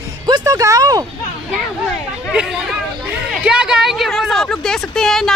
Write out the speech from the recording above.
कुछ तो गाओ। क्या गाएंगे वो आप लोग देख सकते हैं।